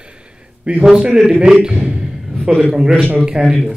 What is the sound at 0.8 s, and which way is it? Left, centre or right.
Speech, right.